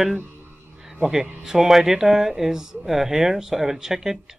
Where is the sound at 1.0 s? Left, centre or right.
Centre.